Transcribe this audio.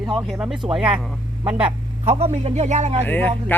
ทองเห็นมันไม่สวยไง มันแบบเขาก็มีกันเยอะแยะแล้วไงสีทอง